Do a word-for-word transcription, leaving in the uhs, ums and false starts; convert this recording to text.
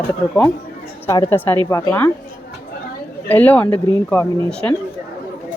பார்த்துட்ருக்கோம். ஸோ அடுத்த சாரீ பார்க்கலாம். Yellow and green combination.